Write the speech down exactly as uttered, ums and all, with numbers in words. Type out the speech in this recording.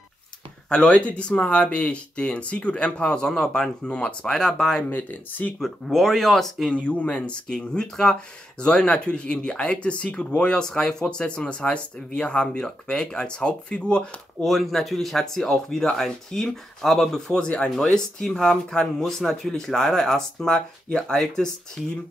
Hallo Leute, diesmal habe ich den Secret Empire Sonderband Nummer zwei dabei mit den Secret Warriors Inhumans gegen Hydra. Soll natürlich eben die alte Secret Warriors Reihe fortsetzen, das heißt, wir haben wieder Quake als Hauptfigur und natürlich hat sie auch wieder ein Team, aber bevor sie ein neues Team haben kann, muss natürlich leider erstmal ihr altes Team